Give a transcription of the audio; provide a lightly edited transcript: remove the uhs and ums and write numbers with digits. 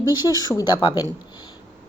বিশেষ সুবিধা পাবেন।